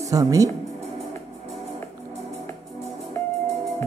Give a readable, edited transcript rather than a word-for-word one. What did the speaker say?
স্বামী।